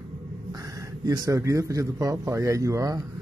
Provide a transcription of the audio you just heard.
You're so beautiful to the pawpaw. Yeah, you are.